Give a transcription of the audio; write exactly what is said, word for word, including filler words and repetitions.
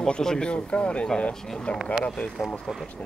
O to, żeby Chodzi o kary, nie? Ukarać, nie? Tam kara to jest tam ostateczne.